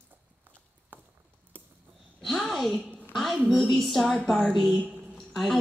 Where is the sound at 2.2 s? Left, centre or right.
Centre.